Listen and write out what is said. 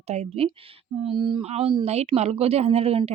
ಇದ್ವಿ. ಅವ್ನು ನೈಟ್ ಮಲಗೋದೇ 12 ಗಂಟೆ.